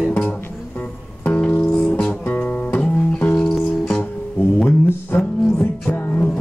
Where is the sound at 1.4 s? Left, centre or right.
Left.